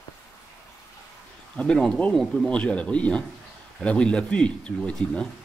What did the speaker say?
Un bel endroit où on peut manger à l'abri, hein. À l'abri de la pluie, toujours est-il. Hein.